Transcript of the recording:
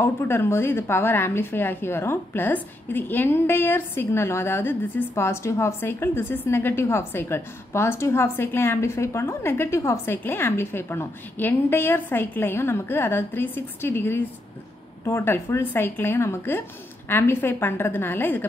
Output வரும்போது இது power amplify ஆகி வரும். ப்ளஸ் இது என்டையர் சிக்னலும், அதாவது this is positive half cycle, this is negative half cycle. Positive half சைக்கிளையும் amplify பண்ணும், நெகட்டிவ் ஹாஃப் சைக்கிளையும் ஆம்பிளிஃபை பண்ணும். என்டையர் சைக்கிளையும் நமக்கு, அதாவது 360 degree total full சைக்கிளையும் நமக்கு ஆம்பிளிஃபை பண்ணுறதுனால இதுக்கு.